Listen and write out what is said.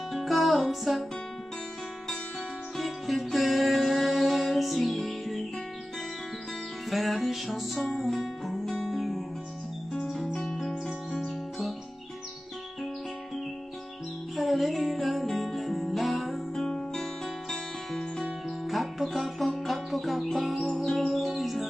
Comme ça, j'ai décidé de faire des chansons pour toi. Capo, capo, capo, capo.